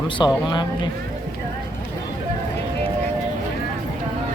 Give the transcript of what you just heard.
2นะครับนี่